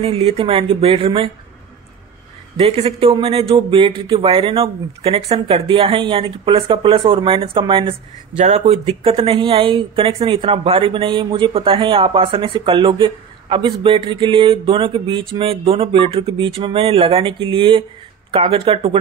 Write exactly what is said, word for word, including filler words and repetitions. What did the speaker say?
Lithium ion की battery में। देख सकते हो मैंने जो बैटरी के वायर है ना कनेक्शन कर दिया है, यानी कि प्लस का प्लस और माइनस का माइनस, ज़्यादा कोई दिक्कत नहीं आई। कनेक्शन इतना भारी भी नहीं है, मुझे पता है आप आसानी से कर लोगे। अब इस बैटरी के लिए दोनों के बीच में, दोनों बैटरी के बीच में मैंने लगाने के लिए कागज़ का टुकड़ा।